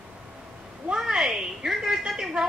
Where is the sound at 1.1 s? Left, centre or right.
Centre.